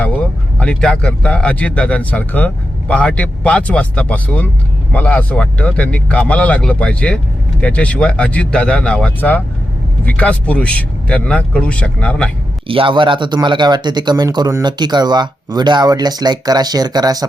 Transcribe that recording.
करावं आणि त्याकरता अजितदादांसारखं पहाटे 5 वाजतापासून मला असं वाटतं त्यांनी कामाला लागलं पाहिजे. त्याच्याशिवाय अजितदादा नावाचा विकास पुरुष त्यांना कळू शकणार नाही. यावर आता तुम्हाला काय वाटतं ते कमेंट करून नक्की कळवा. व्हिडिओ आवडल्यास लाईक करा, शेअर करा.